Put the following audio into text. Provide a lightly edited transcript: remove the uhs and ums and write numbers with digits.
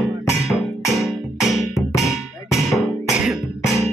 (no speech)